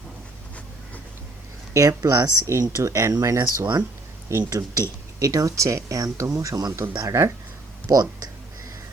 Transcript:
A plus into n minus one into d। এটা হচ্ছে এনতম সমান্তর ধারার পদ।